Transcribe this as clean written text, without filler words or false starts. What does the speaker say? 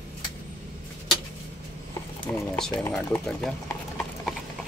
Ini saya ngaduk aja.